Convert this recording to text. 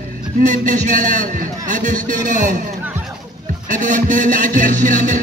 Mintis nga lang. Agustino. Agawan bola, jersey number.